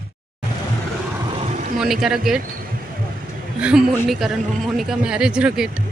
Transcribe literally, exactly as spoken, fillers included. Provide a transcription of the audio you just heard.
ମୋନିକାର gate, ମୋନିକାର ନୁହଁ, Monika ମ୍ୟାରେଜର gate.